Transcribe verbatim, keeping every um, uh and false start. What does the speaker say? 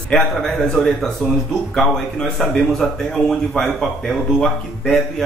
É através das orientações do C A U aí que nós sabemos até onde vai o papel do arquiteto e